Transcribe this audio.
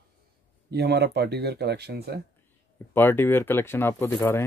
ये हमारा party wear collection है। Party wear collection आपको दिखा रहे हैं।